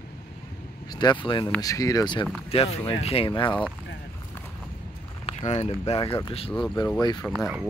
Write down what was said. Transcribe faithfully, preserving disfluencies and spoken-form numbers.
It's definitely, and the mosquitoes have definitely Oh, yeah. came out. Trying to back up just a little bit away from that